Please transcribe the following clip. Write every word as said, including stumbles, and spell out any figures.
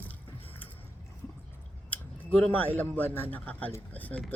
Siguro mga ilang buwan na nakakalipas.